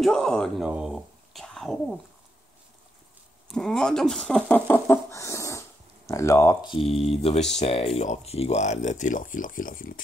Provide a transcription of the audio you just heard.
Buongiorno, ciao. Loki, dove sei Loki? Guardati, Loki, Loki, Loki.